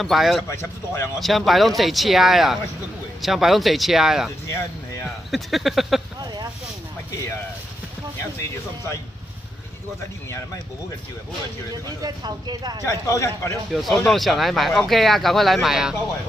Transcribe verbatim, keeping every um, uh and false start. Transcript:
牌，枪牌拢坐车的啦，枪牌拢坐车的啦。莫假啊！赢济就算知，我知你有赢，莫无无研究的，无研究的。有冲动想来买，OK 啊，赶快来买啊！